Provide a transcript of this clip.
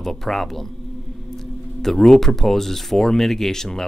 Of a problem. The rule proposes four mitigation levels.